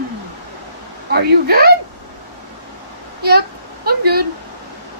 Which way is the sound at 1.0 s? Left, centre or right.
Right.